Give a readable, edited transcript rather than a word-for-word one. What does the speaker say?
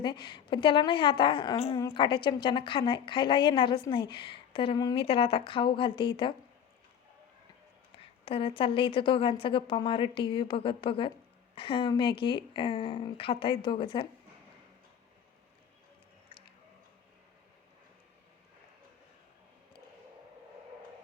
पण त्याला ना हे आता काट्या चमच्यानं खायला येणारच नाही. तर मग मी त्याला आता खाऊ घालते इथं. तर चाललं इथं दोघांचं गप्पा मारत TV बघत बघत मॅगी खातायत दोघंजण.